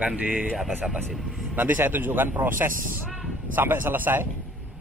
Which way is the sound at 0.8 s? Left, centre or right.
Centre.